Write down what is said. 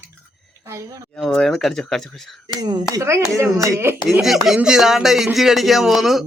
ഞാൻ പോവാണ്. കടിച്ചോ കടിച്ചോ കടിച്ചോ. ഇഞ്ചി ഇഞ്ചി ഇഞ്ചി ഇഞ്ചി താണ്ട ഇഞ്ചി കടിക്കാൻ പോന്നു.